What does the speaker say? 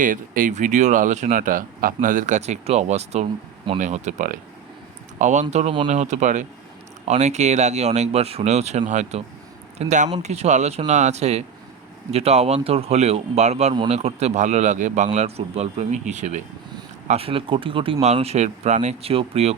এই ভিডিওর আলোচনাটা আপনাদের কাছে একটু অবাস্তব মনে হতে পারে, অবান্তরও মনে হতে পারে। অনেকে এর আগে অনেকবার শুনেওছেন হয়তো, কিন্তু এমন কিছু আলোচনা আছে যেটা অবান্তর হলেও বারবার মনে করতে ভালো লাগে বাংলার ফুটবলপ্রেমী হিসেবে। আসলে কোটি কোটি মানুষের প্রাণের চেয়েও প্রিয়।